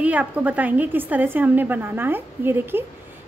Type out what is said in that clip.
ये आपको बताएंगे किस तरह से हमने बनाना है। ये देखिए,